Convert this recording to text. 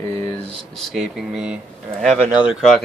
Is escaping me. And I have another